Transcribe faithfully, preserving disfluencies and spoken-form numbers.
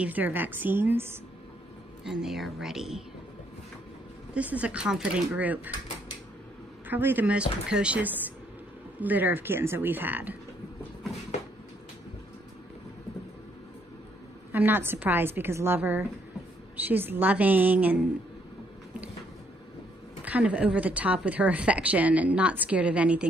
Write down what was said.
Their vaccines, and they are ready. This is a confident group. Probably the most precocious litter of kittens that we've had. I'm not surprised because Lover, she's loving and kind of over the top with her affection and not scared of anything.